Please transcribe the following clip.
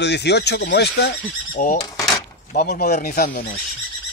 XVIII como esta o vamos modernizándonos.